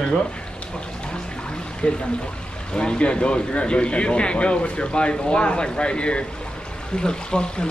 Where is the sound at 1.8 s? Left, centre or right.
Left.